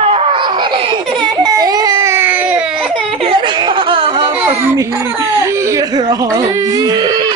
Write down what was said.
Get off of me. Get off.